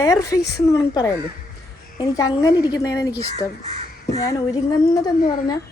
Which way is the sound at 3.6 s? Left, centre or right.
Right.